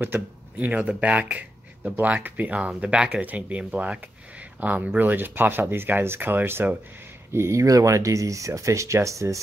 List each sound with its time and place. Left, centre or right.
0.0 s speech: right
7.3 s speech: right